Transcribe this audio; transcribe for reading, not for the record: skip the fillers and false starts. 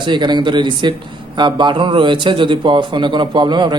এখানে কিন্তু reset button রয়েছে। যদি ফোনে কোনো প্রবলেম হয় আপনার।